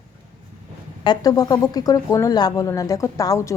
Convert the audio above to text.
এত বকাবকি করে কোনো লাভ হলো না, দেখো তাও।